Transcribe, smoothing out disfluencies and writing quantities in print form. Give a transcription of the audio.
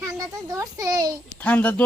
ঠান্ডা তো ধরছেই। ঠান্ডা।